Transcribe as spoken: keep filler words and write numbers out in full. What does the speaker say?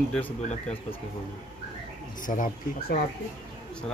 डेढ़ से दो लाख के आसपास में होगी। शराब की? शराब की। शराब।